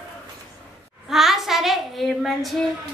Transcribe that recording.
సరే, ఏం మనిషి.